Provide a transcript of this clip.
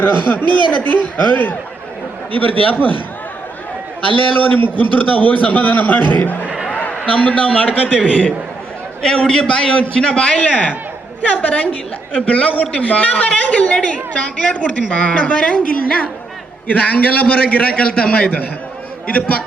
ನೀ ಏನದಿ? ಏಯ್, ನೀ ಬರ್ತೀಯಪ್ಪ? ಅಲ್ಲೇ ಅಲ್ವ ನಿಮ್ಗೆ ಕುಂತಿರ್ತಾ, ಹೋಗಿ ಸಮಾಧಾನ ಮಾಡ್ರಿ. ನಮ್ಮದು ನಾವು ಮಾಡ್ಕೋತೇವಿ. ಏ ಹುಡುಗಿ, ಬಾಯ್, ಒಂದ್ ಚಿನ್ನ ಬಾಯಿಲ್ಲ. ನಾ ಬರಂಗಿಲ್ಲ. ಬೆಲ್ಲ ಕೊಡ್ತೀನಿ ಬಾ. ನಾ ಬರಂಗಿಲ್ಲ, ನಡಿ. ಚಾಕ್ಲೇಟ್ ಕೊಡ್ತೀನಿ ಬಾ. ನಾ ಬರಂಗಿಲ್ಲ. ಇದು ಹಂಗೆಲ್ಲ ಬರೋ ಗಿರಾಕಲ್ ತಮ್ಮ ಇದು. ಇದು.